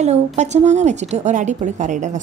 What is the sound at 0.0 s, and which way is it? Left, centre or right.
A woman's voice, right.